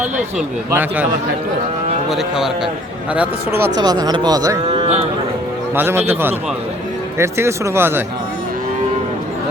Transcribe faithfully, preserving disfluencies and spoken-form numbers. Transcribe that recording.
চলবে, বাড়তি খাবার খায় তো। উপরে খাবার খায়। আর এত ছোট বাচ্চা বাচ্চা হাটে পাওয়া যায়? হ্যাঁ। মাঝে মধ্যে পাওয়া যায়। পাওয়া যায়। এর থেকে ছোট পাওয়া যায়। হ্যাঁ।